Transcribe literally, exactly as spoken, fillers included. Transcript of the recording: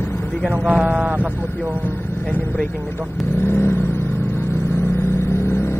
Hindi ganun ka-smooth yung engine braking nito.